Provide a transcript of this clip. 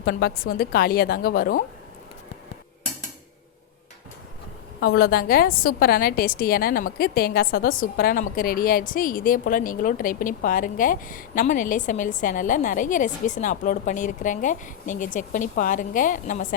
Tiffin box வந்து காலியாக தாங்க வரும். அவ்வளோதாங்க, சூப்பரான டேஸ்டியான நமக்கு தேங்காய் சாதம் சூப்பராக நமக்கு ரெடி ஆயிடுச்சு. இதே போல் நீங்களும் ட்ரை பண்ணி பாருங்கள். நம்ம நெல்லை சமையல் சேனலில் நிறைய ரெசிபிஸ் நான் அப்லோட் பண்ணியிருக்கிறேங்க. நீங்கள் செக் பண்ணி பாருங்கள். நம்ம.